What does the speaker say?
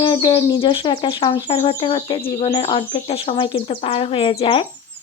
মেয়েদের নিজস্ব একটা সংসার হতে হতে জীবনের অর্ধেকটা সময় কিন্তু পার হয়ে যায়।